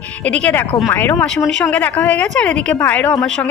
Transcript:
এদিকে দেখো মায়েরও মাসিমণির সঙ্গে দেখা হয়ে গেছে, আর এদিকে ভাইয়েরও আমার সঙ্গে।